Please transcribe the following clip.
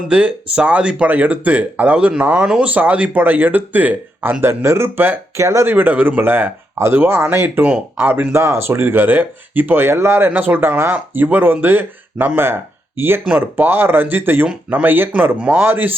வந்து சாதி படம் எடுத்து, அதாவது நானும் சாதி படம் எடுத்து அந்த நெருப்பை கிளறி விட விரும்பலை, அதுவாக அணையட்டும் அப்படின்னு தான் சொல்லியிருக்காரு. இப்போ எல்லாரும் என்ன சொல்லிட்டாங்கன்னா, இவர் வந்து நம்ம இயக்குனர் ப ரஞ்சித்தையும் நம்ம இயக்குனர் மாரி.